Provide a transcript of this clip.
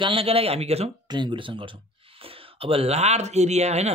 निकाल्नका लागि हामी के गर्छौँ? ट्रेङ्गुलेसन गर्छौँ। अब लार्ज एरिया, होइन।